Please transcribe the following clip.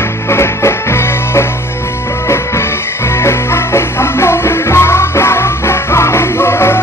I think I'm gonna knock, knock, knock on wood.